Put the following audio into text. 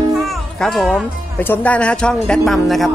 ครับผมไปชมได้นะฮะช่องแดดมัมนะครับ